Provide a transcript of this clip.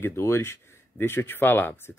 Seguidores. Deixa eu te falar, você